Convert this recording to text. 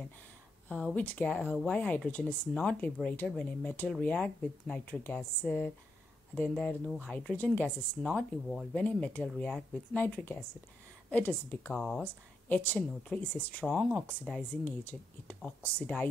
Why hydrogen is not liberated when a metal react with nitric acid? അതെന്തായിരുന്നു? Hydrogen gas is not evolved when a metal react with nitric acid. It is because HNO3 is a strong oxidizing agent. It oxidizes.